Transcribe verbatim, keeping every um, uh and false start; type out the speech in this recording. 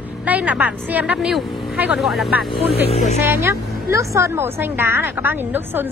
Đây là bản xê em vê hay còn gọi là bản full kịch của xe nhé. Nước sơn màu xanh đá này, các bác nhìn nước sơn.